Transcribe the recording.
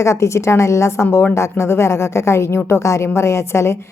കത്തിച്ചിട്ടാണ് എല്ലാ സംഭവം ഉണ്ടാക്കുന്നത്. വിറകൊക്കെ കഴിഞ്ഞു കേട്ടോ. കാര്യം പറയാച്ചാൽ.